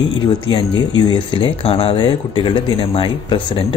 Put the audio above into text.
25 US-ലെ കാണാതായ കുട്ടികളുടെ ദിനമായി പ്രസിഡന്റ്.